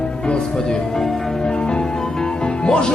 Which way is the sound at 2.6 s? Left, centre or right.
Left.